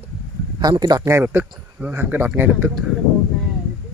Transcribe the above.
Hãm một cái đọt ngay lập tức, hãm cái đọt ngay lập tức.